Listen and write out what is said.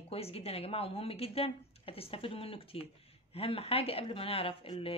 كويس جدا يا جماعة ومهم جدا، هتستفيدوا منه كتير. اهم حاجة قبل ما نعرف.